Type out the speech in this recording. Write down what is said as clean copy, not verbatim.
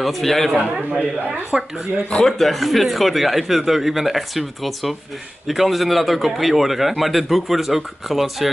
Wat vind jij ervan? Gortig. Gortig? Ik vind het gortig. Ja, ik vind het ook. Ik ben er echt super trots op. Je kan dus inderdaad ook al pre-orderen. Maar dit boek wordt dus ook gelanceerd.